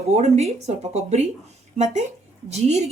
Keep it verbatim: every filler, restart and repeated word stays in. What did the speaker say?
ಗೋಡಂಬಿ, ಸ್ವಲ್ಪ ಕೊಬ್ಬರಿ ಮತ್ತು ಜೀರಿಗೆ.